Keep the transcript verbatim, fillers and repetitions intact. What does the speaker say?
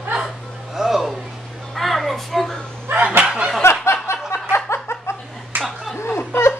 Oh. Ah, motherfucker.